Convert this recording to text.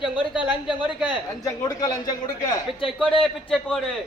கொடுக்க, லஞ்சம் கொடுக்க, லஞ்சம் கொடுக்க, லஞ்சம் கொடுக்க, பிச்சை கொடு, பிச்சை போடு.